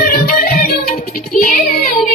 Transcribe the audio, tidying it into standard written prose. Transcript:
గురువులను.